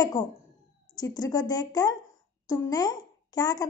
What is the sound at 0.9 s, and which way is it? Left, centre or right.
A woman's voice, centre.